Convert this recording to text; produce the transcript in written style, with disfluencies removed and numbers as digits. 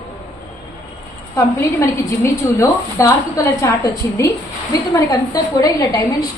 Complete మనకి జిమ్మిచూలో dark colour chart వచ్చింది. With మనకి అంతా కూడా ఇలా డైమండ్.